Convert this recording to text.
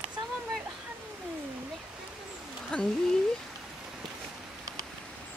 Someone wrote honeymoon. They had their honeymoon. Honey.